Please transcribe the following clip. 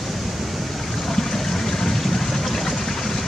(no speech)